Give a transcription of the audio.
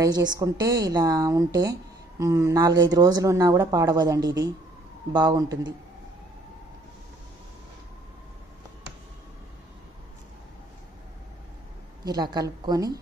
Fry చేసుకుంటే ఇలా ఉంటే 4-5 రోజులు ఉన్నా కూడా పాడవదండి, ఇది బాగుంటుంది. ఇలా కలుపుకొని.